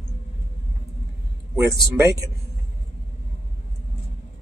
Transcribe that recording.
With some bacon.